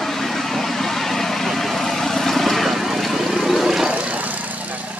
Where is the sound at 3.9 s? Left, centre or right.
Right.